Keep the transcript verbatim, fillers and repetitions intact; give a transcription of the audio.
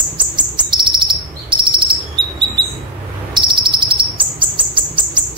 (no speech)